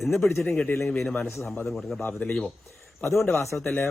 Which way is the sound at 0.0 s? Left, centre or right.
Centre.